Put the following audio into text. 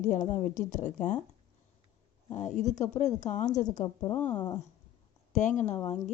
ஐடியாவில் தான் வெட்டிகிட்ருக்கேன். இதுக்கப்புறம் இது காஞ்சதுக்கப்புறம் தேங்காய் எண்ணெய் வாங்கி.